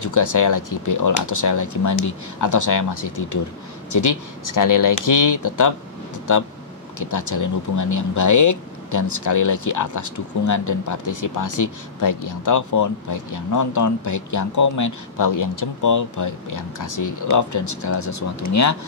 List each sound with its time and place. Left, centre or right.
0.0 s speech: left
7.0 s speech: left